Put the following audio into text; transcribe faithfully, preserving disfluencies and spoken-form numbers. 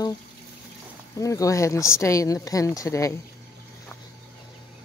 I'm gonna go ahead and stay in the pen today.